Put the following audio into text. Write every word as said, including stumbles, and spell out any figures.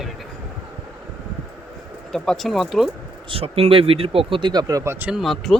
এটা পাচ্ছেন মাত্র শপিং বাই ভিডির পক্ষ থেকে আপনারা পাচ্ছেন মাত্র।